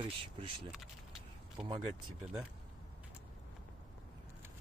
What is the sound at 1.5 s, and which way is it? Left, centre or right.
Speech, centre.